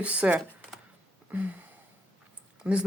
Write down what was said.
Все. Не знаю.